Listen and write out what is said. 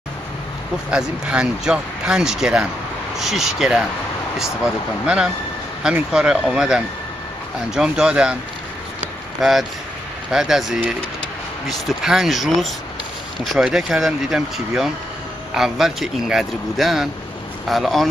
گفت از این 55 گرم 6 گرم استفاده کن. منم همین کار آمدم انجام دادم. بعد از 25 روز مشاهده کردم، دیدم کیویام اول که اینقدر بودن الان.